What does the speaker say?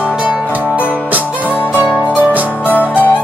(no speech)